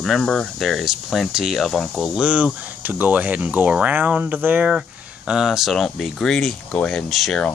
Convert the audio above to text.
Remember, there is plenty of Uncle Lou to go ahead and go around there. So don't be greedy. Go ahead and share on.